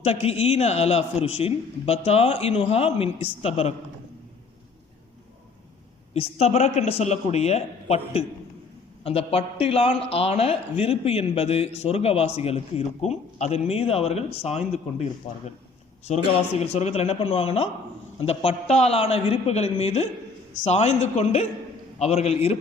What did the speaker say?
முத்தகிஈன அலா ஃபுருஷின் பதாஇனுஹா மின் இஸ்தபரக். இஸ்தபரக் என்று சொல்லக்கூடிய பட்டு, அந்த பட்டிலான் ஆன விருப்பு என்பது சொர்க்கவாசிகளுக்கு இருக்கும். அதன் மீது அவர்கள் சாய்ந்து கொண்டு இருப்பார்கள். சொர்க்கவாசிகள் சொர்க்கத்தில் என்ன பண்ணுவாங்கன்னா, அந்த பட்டாலான விரிப்புகளின் மீது சாய்ந்து கொண்டு அவர்கள்.